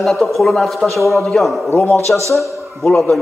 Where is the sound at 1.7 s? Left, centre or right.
Left.